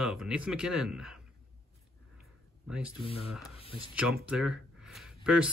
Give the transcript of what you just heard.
Of Nathan MacKinnon. Nice, doing a nice jump there. Paris.